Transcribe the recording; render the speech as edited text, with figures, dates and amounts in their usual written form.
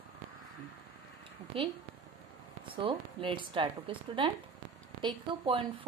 Okay, so let's start. Okay student, take a point.